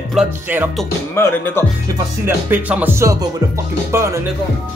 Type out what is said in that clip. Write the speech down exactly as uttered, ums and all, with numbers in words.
Bloodshed, I'm talking murder, nigga. If I see that bitch, I'm a server with a fucking burner, nigga.